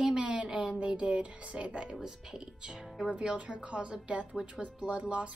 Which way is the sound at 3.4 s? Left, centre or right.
Right.